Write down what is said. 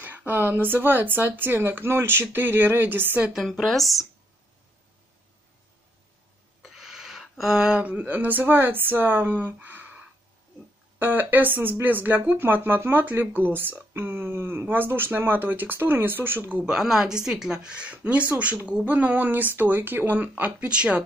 Называется оттенок 04 Ready Set Impress. Называется Essence блеск для губ, мат-мат-мат, lip gloss. Воздушная матовая текстура, не сушит губы. Она действительно не сушит губы, но он не стойкий, он отпечатан.